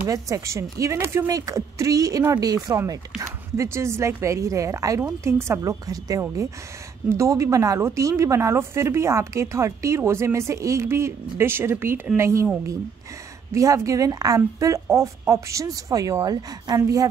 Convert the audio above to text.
Veg section. Even if you make 3 in a day from it, which is like very rare, I don't think सब लोग करते होंगे। 2 भी बना लो, 3 भी बना लो, फिर भी आपके 30 रोज़े में से एक भी डिश रिपीट नहीं होगी। We have given ample of options for you all and we have